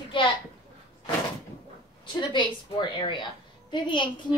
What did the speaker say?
To get to the baseboard area. Vivian, can you